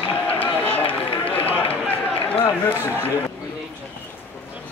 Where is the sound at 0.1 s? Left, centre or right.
Left.